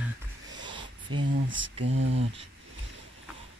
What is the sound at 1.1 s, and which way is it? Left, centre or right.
Mantra, right.